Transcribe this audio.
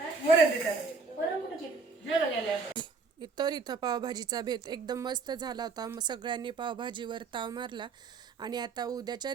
वरण दे त्याला. वरण कुठं गेलं? तर इथं पावभाजीचा बेत एकदम मस्त झाला होता. मग सगळ्यांनी पावभाजीवर ताव मारला आणि आता उद्याच्या.